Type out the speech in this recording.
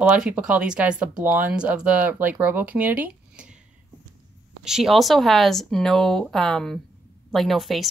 A lot of people call these guys the blondes of the like robo community. She also has no face.